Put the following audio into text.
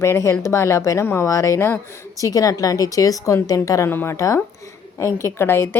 Health బాగాలేకపోయినా మా వారైనా chicken అట్లాంటివి చేసుకొని తింటారనమాట. ఇంక ఇక్కడైతే.